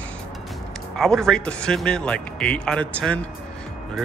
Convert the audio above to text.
I would rate the fitment like 8 out of 10.